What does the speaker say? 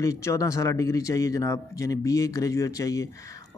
लिए 14 साल डिग्री चाहिए जनाब, यानी बीए ग्रेजुएट चाहिए।